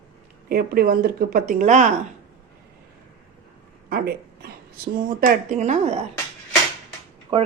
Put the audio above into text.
எப்படி வந்திருக்கு பார்த்தீங்களா? அப்படியே ஸ்மூத்தாக எடுத்திங்கன்னா.